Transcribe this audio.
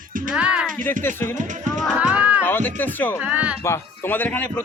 হ্যাঁ। কি দেখতে এসছো এখানে? বাবা দেখতে এসছো? বাহ, তোমাদের এখানে।